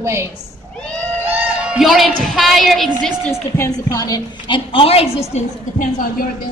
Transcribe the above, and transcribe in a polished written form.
Ways. Your entire existence depends upon it, and our existence depends on your ability.